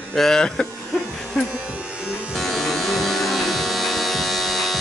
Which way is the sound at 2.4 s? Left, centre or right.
Centre.